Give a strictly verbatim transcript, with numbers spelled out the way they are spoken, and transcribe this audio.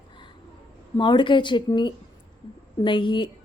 మామిడికాయ చట్నీ, నెయ్యి.